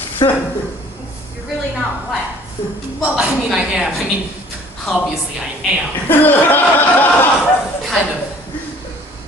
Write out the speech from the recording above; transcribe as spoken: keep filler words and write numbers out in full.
You're really not what? Well, I mean, I am. I mean, obviously I am. Kind of.